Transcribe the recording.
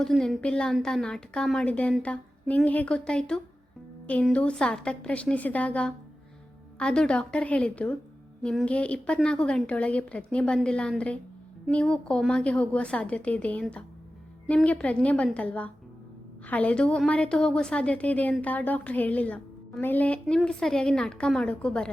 ನೆನಪಿಲ್ಲ ಅಂತ ನಾಟಕ ಮಾಡಿದೆ ಅಂತ ನಿಂಗೆ ಹೇಗೆ ಗೊತ್ತಾಯಿತು ಎಂದು ಸಾರ್ಥಕ್ ಪ್ರಶ್ನಿಸಿದಾಗ, ಅದು ಡಾಕ್ಟರ್ ಹೇಳಿದ್ರು, ನಿಮಗೆ 24 ಗಂಟೆಯೊಳಗೆ ಪ್ರಜ್ಞೆ ಬಂದಿಲ್ಲ ಅಂದರೆ ನೀವು ಕೋಮಾಗೆ ಹೋಗುವ ಸಾಧ್ಯತೆ ಇದೆ ಅಂತ. ನಿಮಗೆ ಪ್ರಜ್ಞೆ ಬಂತಲ್ವಾ, ಹಳೆದು ಮರೆತು ಹೋಗುವ ಸಾಧ್ಯತೆ ಇದೆ ಅಂತ ಡಾಕ್ಟರ್ ಹೇಳಲಿಲ್ಲ. ಆಮೇಲೆ ನಿಮಗೆ ಸರಿಯಾಗಿ ನಾಟಕ ಮಾಡೋಕ್ಕೂ ಬರಲ್ಲ.